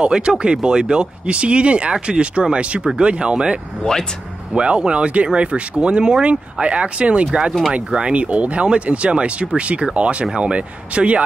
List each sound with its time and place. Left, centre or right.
0.0 s speech: right
4.6 s speech: right